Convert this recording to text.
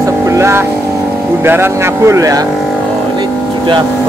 Sebelah Bundaran Ngabul ya. Oh, ini sudah.